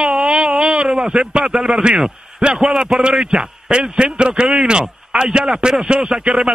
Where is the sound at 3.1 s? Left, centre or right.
Right.